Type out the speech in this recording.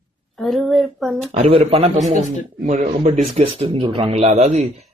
அருவருப்பான. அருவருப்பான இப்ப ரொம்ப டிஸ்கஸ்ட்னு சொல்றாங்கல்ல, அதாவது.